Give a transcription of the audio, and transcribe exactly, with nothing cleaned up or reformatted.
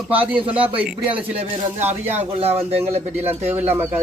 பார்த்தீங்கன்னு சொன்னா இப்போ இப்படியான சில பேர் வந்து அறியாம கொள்ளா வந்து எங்களை பற்றி எல்லாம் தேவையில்லாம.